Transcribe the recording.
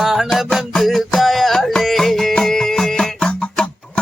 வந்து தாயாளே.